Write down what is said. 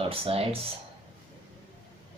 Sides.